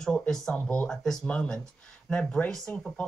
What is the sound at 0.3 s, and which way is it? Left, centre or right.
Speech, centre.